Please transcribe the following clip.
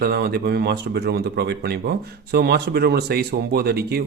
தான் வந்து எப்போவுமே மாஸ்டர் பெட்ரூம் வந்து ப்ரொவைட் பண்ணிப்போம். ஸோ மாஸ்டர் பெட்ரூமோட சைஸ் 9 அடிக்கு.